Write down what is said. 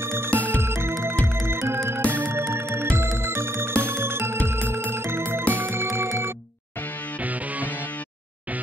(no speech)